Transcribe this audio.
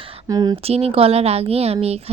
চিনি গলার আগে আমি এখানে।